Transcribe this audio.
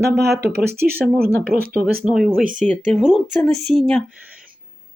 Набагато простіше можна просто весною висіяти в ґрунт це насіння.